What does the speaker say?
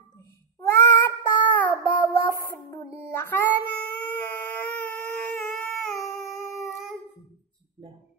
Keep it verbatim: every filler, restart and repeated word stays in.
Wa taba wafdul hanan. Sudah.